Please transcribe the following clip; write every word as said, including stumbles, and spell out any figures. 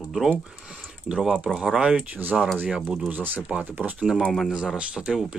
Дров. Дрова прогорають. Зараз я буду засипати. Просто нема в мене зараз штативу.